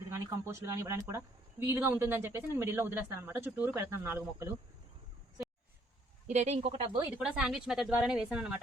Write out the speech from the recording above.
కానీ కంపోస్ట్లు కానీ ఇవ్వడానికి కూడా వీలుగా ఉంటుందని చెప్పేసి నేను మిడిల్లో వదిలేస్తాను అనమాట. చుట్టూరు పెడతాను 4 మొక్కలు. సో ఇదైతే ఇంకొక టబ్, ఇది కూడా శాండ్విచ్ మెథడ్ ద్వారానే వేసాను అనమాట.